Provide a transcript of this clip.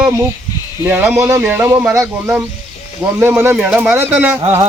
હું મેણામાં ને મેણામાં મારા ગોમના ગોમને મને મેણા માર્યા હતા ને. હા.